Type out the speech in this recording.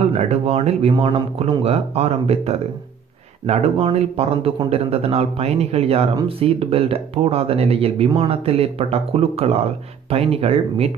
நடுவானில் விமானம் குலுங்க ஆரம்பித்தது. நடுவானில் பறந்து கொண்டிருந்ததனால் பயணிகள் யாரும் சீட் பெல்ட் போடாத நிலையில் விமானத்தில் ஏற்பட்ட குலுக்கலால் பயணிகள்.